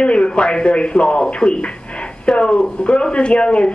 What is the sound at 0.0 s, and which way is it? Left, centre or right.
Speech, left.